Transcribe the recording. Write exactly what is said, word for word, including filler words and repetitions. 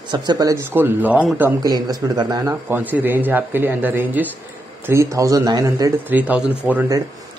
सबसे पहले जिसको लॉन्ग टर्म के लिए इन्वेस्टमेंट करना है ना, कौन सी रेंज है आपके लिए, and the range is three thousand nine hundred, three thousand four hundred.